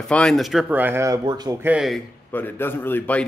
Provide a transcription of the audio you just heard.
I find the stripper I have works okay, but it doesn't really bite